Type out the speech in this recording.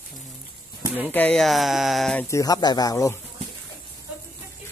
Những cái chiêu hấp đây vào luôn.